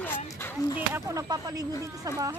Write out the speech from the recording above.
Hindi ako nagpapaligo dito sa bahay.